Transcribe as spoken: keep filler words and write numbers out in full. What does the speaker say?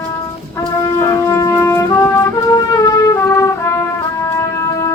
(no speech)